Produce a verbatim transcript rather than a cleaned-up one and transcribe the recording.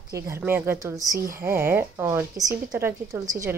के घर में अगर तुलसी है और किसी भी तरह की तुलसी चले।